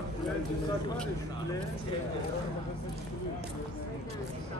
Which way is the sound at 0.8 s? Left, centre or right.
Centre.